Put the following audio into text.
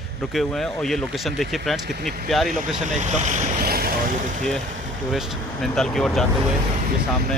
रुके हुए हैं। और ये लोकेशन देखिए फ्रेंड्स, कितनी प्यारी लोकेशन है एकदम। और ये देखिए टूरिस्ट नैनीताल की ओर जाते हुए, ये सामने।